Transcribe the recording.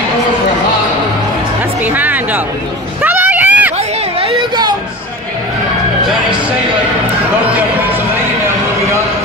That's behind though. Come on, yeah! Right here, there you go. Benny Salem, Oakdale, Pennsylvania, now moving up.